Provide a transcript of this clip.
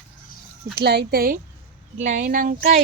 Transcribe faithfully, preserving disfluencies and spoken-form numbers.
ఇట్లా అవుతాయి. ఇట్లా అయినాక.